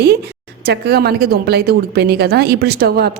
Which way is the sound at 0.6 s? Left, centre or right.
Right.